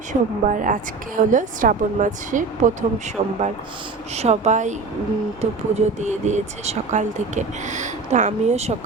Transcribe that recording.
সোমবার, আজকে হলো শ্রাবণ মাসের প্রথম সোমবার। সবাই তো পুজো দিয়ে দিয়েছে সকাল থেকে, তো আমিও সকাল।